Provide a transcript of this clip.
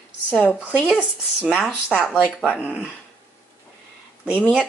So please smash that like button. Leave me a